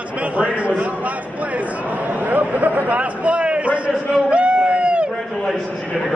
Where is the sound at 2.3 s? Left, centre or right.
Right.